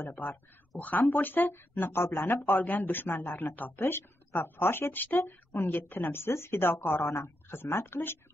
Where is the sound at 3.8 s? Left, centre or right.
Left.